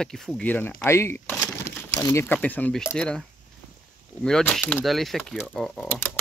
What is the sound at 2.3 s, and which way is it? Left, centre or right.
Speech, left.